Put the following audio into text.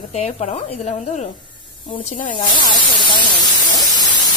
தேவைப்படும். இதில் வந்து ஒரு 3 சின்ன வெங்காயம் அரைக்கிறதுக்காக நான் எடுத்துக்கிறேன்.